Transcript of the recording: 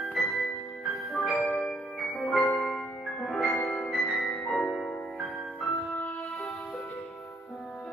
(no speech)